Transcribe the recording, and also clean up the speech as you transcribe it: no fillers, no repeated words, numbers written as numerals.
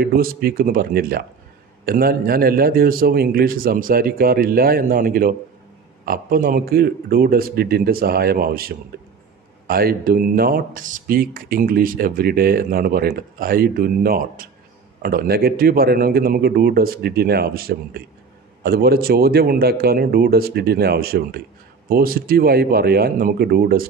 Do speak എന്ന് പറഞ്ഞില്ല. എന്നാൽ ഞാൻ എല്ലാ ദിവസവും ഇംഗ്ലീഷ് സംസാരിക്കാറില്ല എന്നാണെങ്കിലോ, അപ്പോൾ നമുക്ക് do, does, ഡിഡിന്റെ സഹായം ആവശ്യമുണ്ട്. I do not speak English every day എന്നാണ് പറയേണ്ടത്. I do not കണ്ടോ, നെഗറ്റീവ് പറയണമെങ്കിൽ നമുക്ക് do, does, ഡിഡിനെ ആവശ്യമുണ്ട്. അതുപോലെ ചോദ്യം ഉണ്ടാക്കാനും do, does, ഡിഡിനെ ആവശ്യമുണ്ട്. പോസിറ്റീവായി പറയാൻ നമുക്ക് do, does.